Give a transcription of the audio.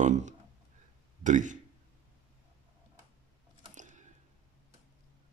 3.